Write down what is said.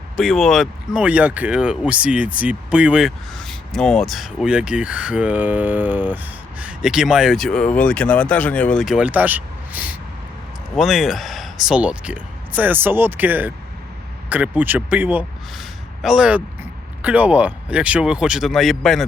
Пиво, ну, як усі ці пиви, от, які мають велике навантаження, великий вольтаж, вони солодкі. Це солодке, крепуче пиво, але кльово, якщо ви хочете наєбенити.